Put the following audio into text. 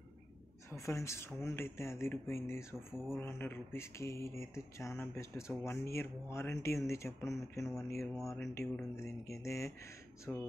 So friends, sound అయితే అదిరిపోయింది. So 400 రూపీస్కి ఇదైతే చాలా best. So 1 year warranty ఉంది, చెప్పడం మర్చిపోయిన, 1 ఇయర్ వారంటీ కూడా ఉంది దీనికైతే. సో.